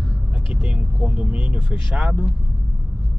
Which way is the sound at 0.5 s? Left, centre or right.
Centre.